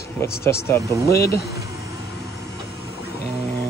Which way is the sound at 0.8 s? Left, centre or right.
Centre.